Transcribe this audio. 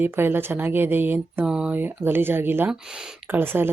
ದೀಪ ಎಲ್ಲ ಚೆನ್ನಾಗೇ ಇದೆ, ಏನು ಗಲೀಜಾಗಿಲ್ಲ, ಕಳಸ ಎಲ್ಲ.